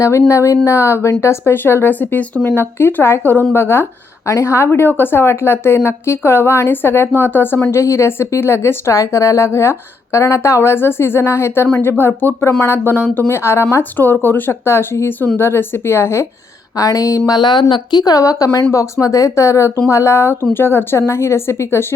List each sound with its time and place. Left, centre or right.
0.0 s speech: left
7.8 s speech: left
16.7 s speech: left